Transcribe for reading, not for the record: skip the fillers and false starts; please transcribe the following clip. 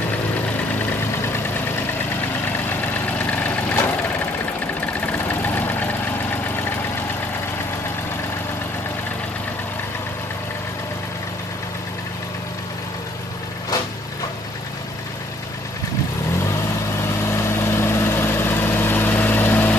(no speech)